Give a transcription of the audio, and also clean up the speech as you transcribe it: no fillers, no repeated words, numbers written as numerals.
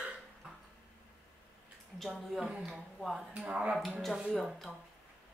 Gianduiotto, uguale. No, vabbè. Gianduiotto.